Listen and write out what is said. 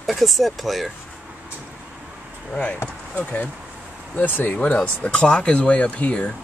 A cassette player. Right. Okay. Let's see. What else? The clock is way up here.